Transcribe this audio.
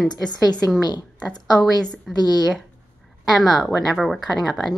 Is facing me. That's always the MO whenever we're cutting up onions.